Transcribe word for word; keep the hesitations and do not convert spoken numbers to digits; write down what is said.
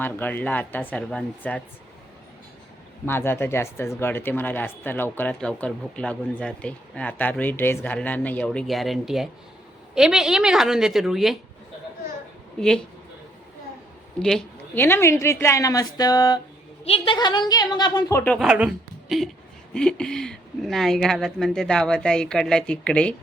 गडला आता सर्वांचाच. माझा तर जास्तच गडते, मला जास्त लवकरात लवकर भूक लागून जाते. पण आता रुई ड्रेस घालणार नाही एवढी गॅरंटी आहे. ए मी ये मी घालून देते. रुई, ये ये घे, ये ना. मिंट्रीतला आहे ना मस्त. एकदा घालून घे, मग आपण फोटो काढून. नाही घालत म्हणते, धावत आहे इकडला तिकडे.